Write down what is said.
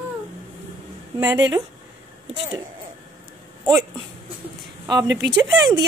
मैं ले लूँ? ओए, आपने पीछे फेंक दिया।